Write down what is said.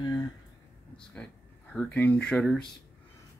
There, it's got hurricane shutters.